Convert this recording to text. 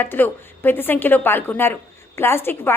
విద్యార్థులు పెద్ద సంఖ్యలో పాల్గొన్నారు. ప్లాస్టిక్.